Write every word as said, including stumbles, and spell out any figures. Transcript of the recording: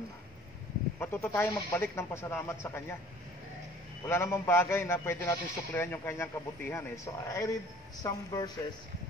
Matuto tayo magbalik ng pasalamat sa Kanya. Wala namang bagay na pwede natin suklian yung Kanyang kabutihan eh. So I read some verses.